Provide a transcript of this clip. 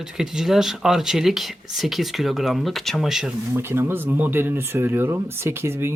Tüketiciler, Arçelik 8 kilogramlık çamaşır makinamız, modelini söylüyorum.